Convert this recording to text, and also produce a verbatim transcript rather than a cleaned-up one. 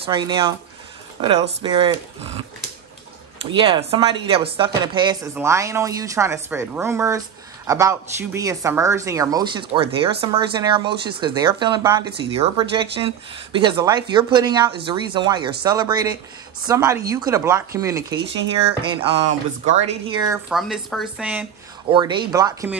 Right now. What else, Spirit? Yeah, somebody that was stuck in the past is lying on you, trying to spread rumors about you being submerged in your emotions, or they're submerged in their emotions because they're feeling bonded to your projection, because the life you're putting out is the reason why you're celebrated. Somebody, you could have blocked communication here and um, was guarded here from this person, or they blocked communication.